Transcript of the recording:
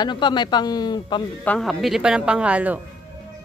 Ano pa, may bili pa ng panghalo.